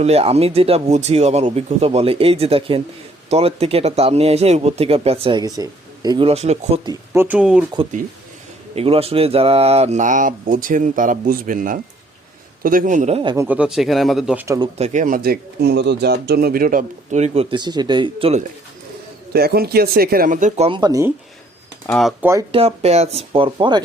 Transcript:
আমি যেটা বুঝি, আমার অভিজ্ঞতা বলে, এই যে দেখেন তলের থেকে একটা তার নিয়ে এসে এর উপর থেকে প্যাঁচায় গেছে, এগুলো আসলে ক্ষতি, প্রচুর ক্ষতি। এগুলো আসলে যারা না বোঝেন তারা বুঝবেন না। তো দেখুন বন্ধুরা, এখন কথা হচ্ছে এখানে আমাদের 10টা লুপ থাকে, আমরা যে মূলত যার জন্য ভিডিওটা তৈরি করতেছি সেটাই চলে যায়। তো এখন কি আছে, এখানে আমাদের কোম্পানি কয়টা প্যাচ পরপর।